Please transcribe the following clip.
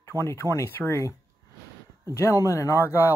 2023, a gentleman in Argyle,